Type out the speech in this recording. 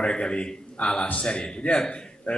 Reggeli állás szerint, ugye?